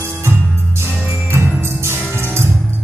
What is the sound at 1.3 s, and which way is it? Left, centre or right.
Music, right.